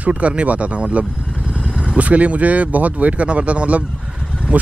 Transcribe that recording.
Shoot कर नहीं पाता था, मतलब उसके लिए मुझे बहुत वेट करना पड़ता था, मतलब।